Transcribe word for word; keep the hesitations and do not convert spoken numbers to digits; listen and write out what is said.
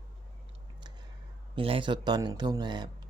มีไลฟ์สดตอนหนึ่งทุ่มนะครับ